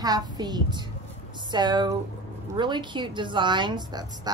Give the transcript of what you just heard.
Half feet. So really cute designs. That's that.